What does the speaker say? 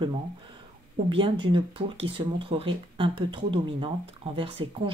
Ou bien d'une poule qui se montrerait un peu trop dominante envers ses congénères.